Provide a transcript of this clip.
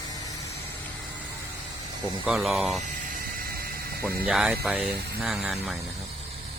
ผมก็รอ ขนย้ายไปหน้างานใหม่นะครับ